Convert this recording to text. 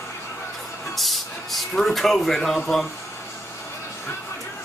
Screw COVID, huh, Punk?